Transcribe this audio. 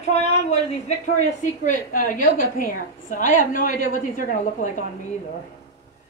Try on one of these Victoria's Secret yoga pants. I have no idea what these are going to look like on me either.